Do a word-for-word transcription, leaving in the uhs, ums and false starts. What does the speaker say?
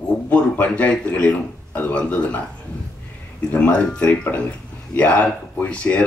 ஒவ்வொரு பஞ்சாயத்துகளிலும் அது வந்ததுன்னா இந்த மாதிரி திரைப்படங்கள் யாருக்கு போய் சேர.